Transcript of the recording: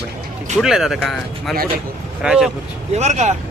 कुठला आहे दादा? का माल कुठला? राजापूर. ये बरं का.